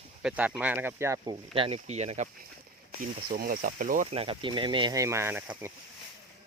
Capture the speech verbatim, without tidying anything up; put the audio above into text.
ไปตัดมานะครับหญ้าปลูกหญ้านิวเปียนะครับ กินผสมกับสับปะรดนะครับ ที่แม่ๆให้มานะครับนี่